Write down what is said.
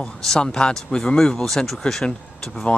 Sunpad with removable central cushion to provide